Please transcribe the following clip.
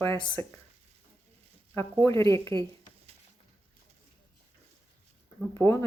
Песик. А колір який? Ну, повно.